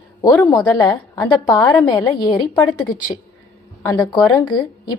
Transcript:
ஒரு முதல அந்த பாறை மேலே ஏறி படுத்துக்குச்சு. அந்த குரங்கு.